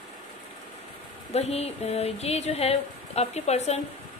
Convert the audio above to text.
वहीं ये जो है आपके पर्सन।